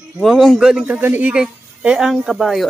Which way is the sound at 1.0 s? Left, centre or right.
Right.